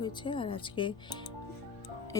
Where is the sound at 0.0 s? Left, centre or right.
Centre.